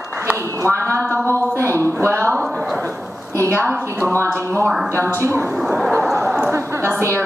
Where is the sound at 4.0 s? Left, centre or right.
Left.